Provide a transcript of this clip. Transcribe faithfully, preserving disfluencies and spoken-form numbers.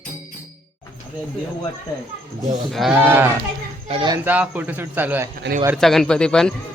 देव वाटतंय. हा, सगळ्यांचा फोटोशूट चालू आहे आणि वरचा गणपती पण.